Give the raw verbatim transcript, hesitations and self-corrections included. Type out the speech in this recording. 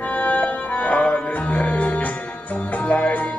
On the day like.